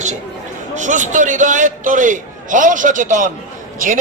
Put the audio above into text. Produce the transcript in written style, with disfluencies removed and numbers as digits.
সুস্থ হৃদয়ের তরে হও সচেতন, জেনে।